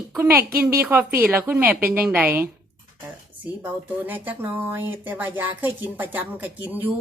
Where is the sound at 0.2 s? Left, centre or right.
Right.